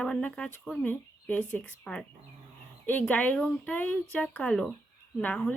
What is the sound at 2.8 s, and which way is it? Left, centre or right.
Speech, left.